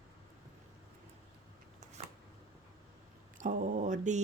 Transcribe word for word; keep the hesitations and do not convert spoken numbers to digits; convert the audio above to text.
โอ้ดี